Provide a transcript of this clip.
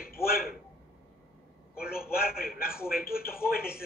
Pueblo, con los barrios, la juventud, estos jóvenes.